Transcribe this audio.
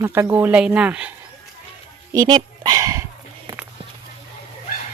Nakagulay na. Init.